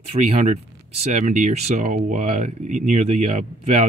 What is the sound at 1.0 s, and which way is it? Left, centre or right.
Speech, right.